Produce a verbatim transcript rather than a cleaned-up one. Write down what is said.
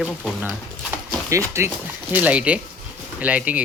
हे पण पूर्ण हे स्ट्रिक, हे लाईट आहे, हे लाईटिंग.